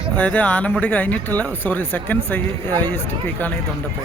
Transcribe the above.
അതായത് ആനമുടി കഴിഞ്ഞിട്ടുള്ള, second highest പീക്കാണ് ഈ തൊണ്ടപ്പുഴ.